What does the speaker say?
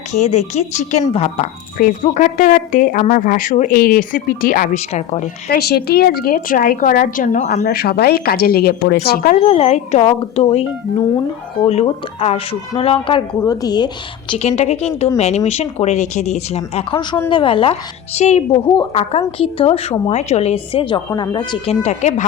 খেয়ে দেখি চিকেন ভাপা। ফেসবুক ঘাঁটতে ঘাঁটতে আমার ভাসুর এই রেসিপিটি আবিষ্কার করে, তাই সেটি আজকে ট্রাই করার জন্য আমরা সবাই কাজে লেগে পড়েছি। সকালবেলায় টক দই, নুন, হলুদ আর শুকনো লঙ্কার গুঁড়ো দিয়ে চিকেনটাকে কিন্তু ম্যারিনেশন করে রেখে দিয়েছিলাম। এখন সন্ধেবেলা সেই বহু আকাঙ্ক্ষিত সময় চলে এসেছে যখন আমরা চিকেনটাকে।